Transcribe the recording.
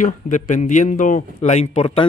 Dependiendo la importancia.